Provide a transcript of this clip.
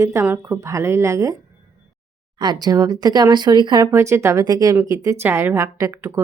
কিন্তু আমার খুব ভালোই লাগে। আর যেভাবে থেকে আমার শরীর খারাপ হয়েছে তবে থেকে আমি কিন্তু চায়ের ভাগটা একটু।